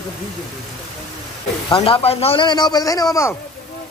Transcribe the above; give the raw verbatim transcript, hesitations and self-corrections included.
ठंडा पानी नाव ले नाव पहले ना मामा।